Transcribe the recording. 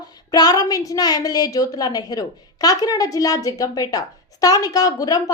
ప్రారంభించిన ఎమ్మెల్యే జ్యోతుల నెహ్రూ. కాకినాడ జిల్లా జగ్గంపేట స్థానిక గుర్రం.